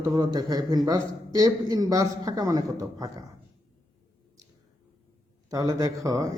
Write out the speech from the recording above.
তোমরা দেখো, F inverse, F inverse ফাঁকা মানে কত? ফাঁকা। তাহলে দেখো,